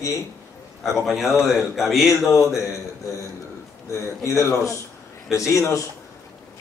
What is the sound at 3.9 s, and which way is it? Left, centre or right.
A man's voice, left.